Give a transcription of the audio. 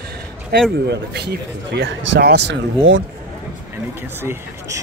Everywhere the people, yeah, it's Arsenal won, and you can see.